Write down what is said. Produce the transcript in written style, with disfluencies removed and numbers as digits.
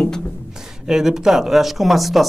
Deputado, eu acho que é uma situação.